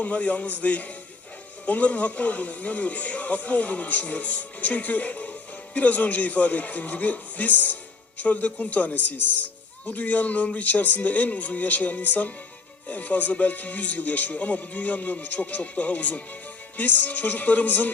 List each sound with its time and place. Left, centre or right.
0.0 s speech: left